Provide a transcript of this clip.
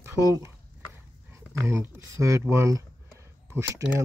Pull, and third one, push down.